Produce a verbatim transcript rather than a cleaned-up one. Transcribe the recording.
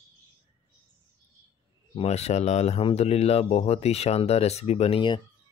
माशाअल्लाह अल्हम्दुलिल्लाह बहुत ही शानदार रेसिपी बनी है।